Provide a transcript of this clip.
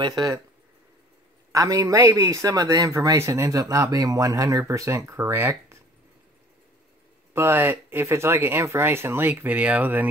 With it. I mean, maybe some of the information ends up not being 100% correct. But if it's like an information leak video, then